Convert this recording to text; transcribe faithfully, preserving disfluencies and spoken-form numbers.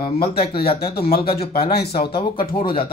मल त्याग के लिए जाते हैं तो मल का जो पहला हिस्सा होता है वो कठोर हो जाता है।